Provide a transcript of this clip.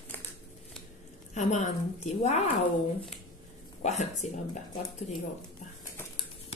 Amanti, wow! Qua, sì, vabbè, 4 di coppa.